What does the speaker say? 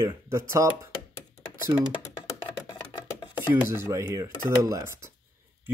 The top two fuses right here to the left.